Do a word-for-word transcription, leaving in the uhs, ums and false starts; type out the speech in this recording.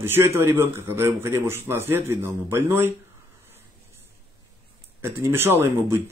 Еще этого ребенка, когда ему хотя бы шестнадцать лет, видно, он был больной. Это не мешало ему быть